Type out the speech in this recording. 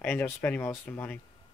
I ended up spending most of the money.